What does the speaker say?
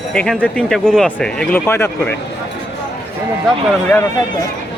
এখানে যে তিনটা গরু আছে, এগুলো কয় দাঁত করে?